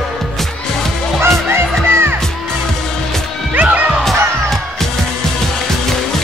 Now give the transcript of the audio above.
Come on, Elizabeth!